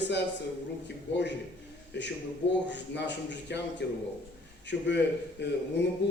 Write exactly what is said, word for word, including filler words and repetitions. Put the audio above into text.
Серце в руки Божі, щоб Бог нашим життям керував, щоб е, воно було.